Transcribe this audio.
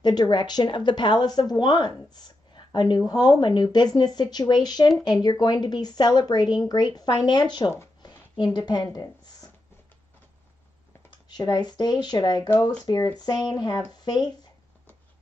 The direction of the Palace of Wands. A new home, a new business situation, and you're going to be celebrating great financial independence. Should I stay? Should I go? Spirit saying, have faith.